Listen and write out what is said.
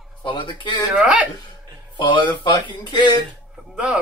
Follow the kid. You alright? Follow the fucking kid. No.